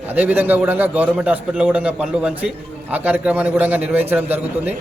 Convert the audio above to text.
అదేవిధంగా కూడా గవర్నమెంట్ హాస్పిటల్లో కూడా పండ్లు పంచి ఆ కార్యక్రమాన్ని కూడా నిర్వహించడం జరుగుతుంది.